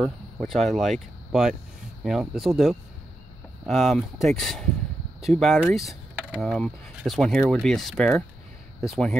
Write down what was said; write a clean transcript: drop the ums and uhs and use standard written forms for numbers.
Which I like, but you know, this will do. Takes two batteries. This one here would be a spare. This one here.